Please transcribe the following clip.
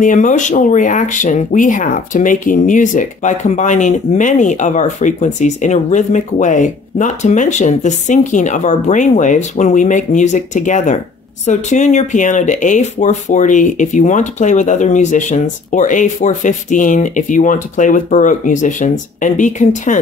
The emotional reaction we have to making music by combining many of our frequencies in a rhythmic way, not to mention the syncing of our brainwaves when we make music together. So tune your piano to A440 if you want to play with other musicians, or A415 if you want to play with Baroque musicians, and be content.